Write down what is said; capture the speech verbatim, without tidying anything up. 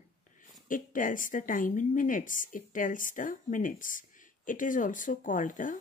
It tells the time in minutes. It tells the minutes. It is also called the